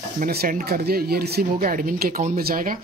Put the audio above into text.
मैंने सेंड कर दिया, ये रिसीव हो गया, एडमिन के अकाउंट में जाएगा।